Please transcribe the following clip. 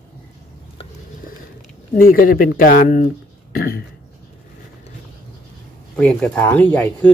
นี่ก็จะเป็นการ เปลี่ยนกระถางให้ใหญ่ขึ้น